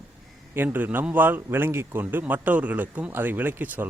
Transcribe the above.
என்று நம்மால் விளங்கிக் கொண்டு மற்றவர்களுக்கும் அதை விளக்கிச் சொல்ல.